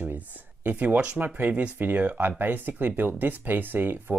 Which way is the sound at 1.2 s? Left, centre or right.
Right.